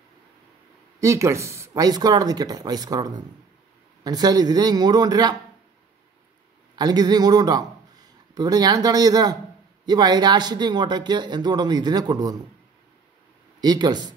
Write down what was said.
Equals Y square അവിടെ നിൽക്കട്ടെ, Y square അവിടെ നിന്ന്. മനസ്സിലായില്ലേ? ഇതിനെ ഇങ്ങോട്ട് കൊണ്ടുവരാം, അല്ലെങ്കിൽ ഇതിനെ ഇങ്ങോട്ട് കൊണ്ടുപോകാം. അപ്പോൾ ഇവിടെ ഞാൻ എന്താണ് ചെയ്തത്? ഈ വൈ ഡാഷിന്റെ ഇങ്ങോട്ടേക്ക് എന്തുകൊണ്ടൊന്ന് ഇതിനെ കൊണ്ടുവന്നു. ഈക്വൽസ്.